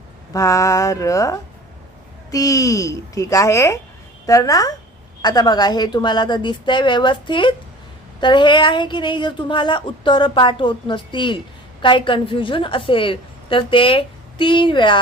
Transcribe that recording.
भारती. ठीक आहे. तर ना आता बघा, हे तुम्हाला आता दिसतंय व्यवस्थित. तर हे आहे की नाही, जर तुम्हाला उत्तर पाठ होत नसतील, काही कन्फ्युजन असेल, तर ते 3 वेळा.